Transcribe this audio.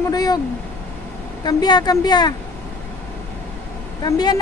Mo duyog. Kambya, kambya. Kambya.